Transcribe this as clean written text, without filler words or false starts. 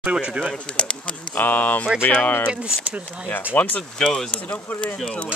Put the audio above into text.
What you're doing. We We're trying to are get this to light. Yeah, once it goes, So don't put it in go.